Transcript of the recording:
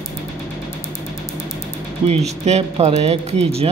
Bu işte paraya kıyacağım.